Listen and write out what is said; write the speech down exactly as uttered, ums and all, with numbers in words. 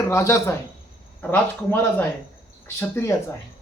राजाचं आहे, राजकुमाराचं आहे, क्षत्रियाचं आहे.